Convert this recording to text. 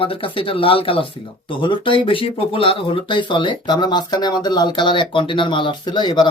আমাদের কাছে এটা লাল কালার ছিল, তো হলুদটাই বেশি পপুলার, হলুদটাই চলে। তো আমরা মাঝখানে আমাদের লাল কালার এক কন্টেনার মাল আসছিল, এবার।